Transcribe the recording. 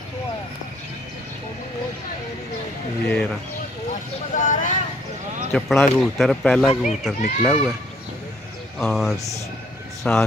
ये रहा चपड़ा कबूतर, पहला कबूतर निकला हुआ है और साथ।